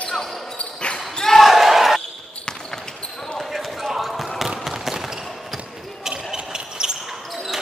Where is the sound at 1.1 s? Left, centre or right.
Centre.